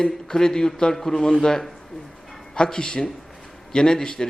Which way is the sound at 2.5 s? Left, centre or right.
Left.